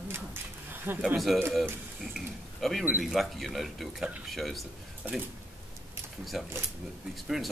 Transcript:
That was I've been really lucky, you know, to do a couple of shows that I think, for example, the experience.